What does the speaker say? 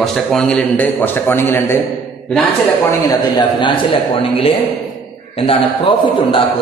Cost അക്കൗണ്ടിങ്ങിലുണ്ട്. Financial അക്കൗണ്ടിങ്ങിൽ അതില്ല. Financial അക്കൗണ്ടിങ്ങിൽ എന്താണ്? Profit ഉണ്ടാക്കുക.